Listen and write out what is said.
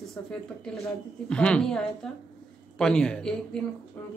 सफ़ेद पट्टी लगा दी थी, पानी आया था। पानी आया। एक दिन।